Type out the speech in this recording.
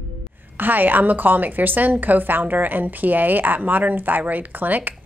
Hi, I'm McCall McPherson, co-founder and PA at Modern Thyroid Clinic.